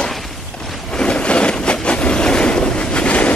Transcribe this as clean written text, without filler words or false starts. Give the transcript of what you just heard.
(no speech)